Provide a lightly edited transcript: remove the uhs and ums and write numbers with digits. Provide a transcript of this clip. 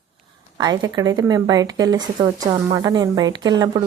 అయితే ఇక్కడైతే మేము బయటకు వెళ్ళేసి అయితే వచ్చాం అనమాట. నేను బయటకు వెళ్ళినప్పుడు.